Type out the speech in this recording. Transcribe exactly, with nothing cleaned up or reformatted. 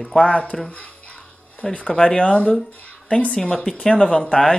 e quatro. Então ele fica variando. Tem sim uma pequena vantagem.